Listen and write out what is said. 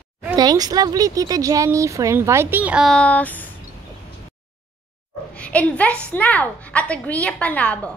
Thanks, lovely Tita Jenny, for inviting us. Invest now at Agriya Panabo.